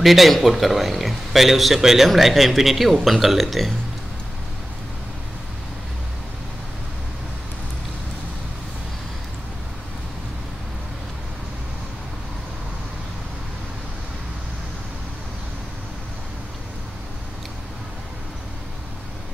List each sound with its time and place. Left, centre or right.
0.0 s speech: centre